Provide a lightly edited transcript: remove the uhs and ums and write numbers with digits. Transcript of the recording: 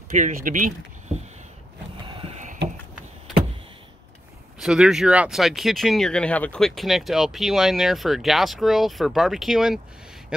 Appears to be. So there's your outside kitchen. You're going to have a quick connect LP line there for a gas grill for barbecuing. And